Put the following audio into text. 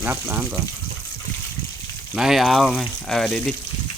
งับน้ำก่อน ไม่เอาไม่เออเดี๋ยวดิ